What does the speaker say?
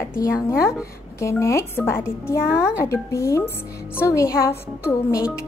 Tiang ya. Okay, next, sebab ada tiang, ada beams, so we have to make